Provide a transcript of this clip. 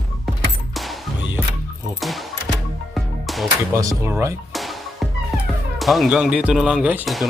Ayan. Okay. Okay, pass. Alright. Hanggang dito na lang, guys. Ito.